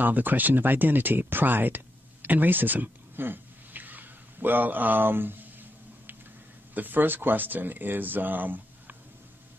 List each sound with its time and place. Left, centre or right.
0.0 s speech: right
2.2 s a sound: right
6.7 s speech: right